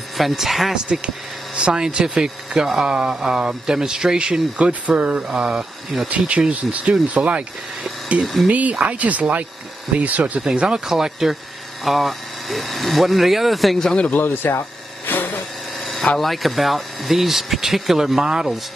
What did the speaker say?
Fantastic scientific demonstration, good for teachers and students alike. Me, I just like these sorts of things. I'm a collector. One of the other things, I'm going to blow this out, I like about these particular models.